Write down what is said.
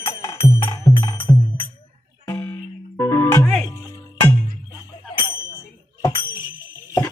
ஏய்.